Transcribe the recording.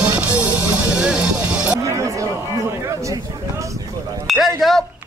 There you go.